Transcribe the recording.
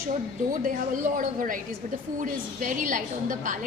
Sure, though they have a lot of varieties, but the food is very light on the palate.